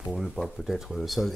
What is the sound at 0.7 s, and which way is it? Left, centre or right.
Speech, centre.